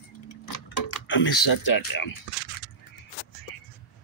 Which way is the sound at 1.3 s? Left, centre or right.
Left.